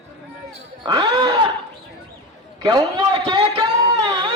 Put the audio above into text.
ఆ! కెవ్వ కేక!